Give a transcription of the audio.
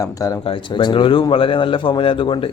താരം കാഴ്ചവെച്ചത്. ബംഗളൂരുവും വളരെ നല്ല ഫോമിലായതുകൊണ്ട്.